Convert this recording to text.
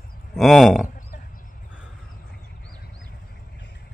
어.